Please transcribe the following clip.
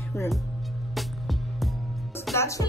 Room. That's